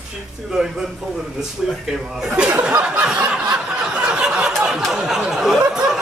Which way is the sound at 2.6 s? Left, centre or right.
Centre.